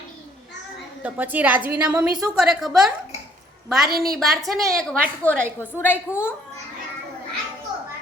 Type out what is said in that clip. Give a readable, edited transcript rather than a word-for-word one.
તો પછી રાજવીના મમ્મી શું કરે ખબર? બારીની બહાર છે ને એક વાટકો રાખ્યો. શું રાખ્યું?